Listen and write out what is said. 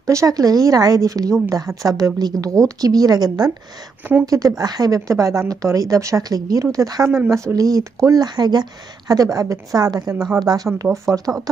بشكل غير عادي في اليوم ده، هتسبب ليك ضغوط كبيرة جدا. ممكن تبقى حابب تبعد عن الطريق ده بشكل كبير وتتحمل مسؤولية كل حاجة هتبقى بتساعدك النهاردة عشان توفر طاقتك.